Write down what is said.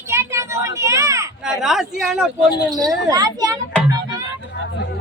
கேட்டாங்க உன்னைய? நான் ராசியான பொண்ணுன்னு. ராசியான பொண்ணுன்னு.